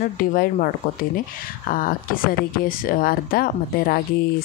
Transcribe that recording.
Divide ಮಾಡ್ಕೋತೀನಿ. ಅಕ್ಕಿ ಸರಿಗೆ ಅರ್ಧ ಮತ್ತು ರಾಗಿ.